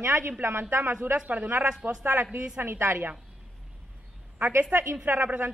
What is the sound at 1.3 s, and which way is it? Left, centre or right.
A man's voice, right.